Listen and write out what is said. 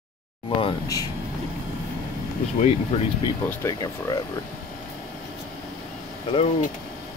Lunch. Just waiting for these people. It's taking forever. Hello.